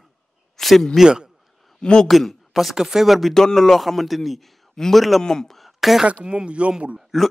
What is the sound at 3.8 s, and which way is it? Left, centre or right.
A man's voice, centre.